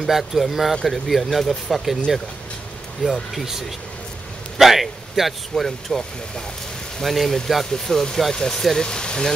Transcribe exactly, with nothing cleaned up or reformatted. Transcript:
Back to America to be another fucking nigger. You're a piece of sh- Bang! That's what I'm talking about. My name is Doctor Philip Josh. I said it, and then.